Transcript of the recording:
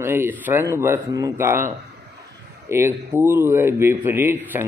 श्रृंग भस्म का एक पूर्व विपरीत।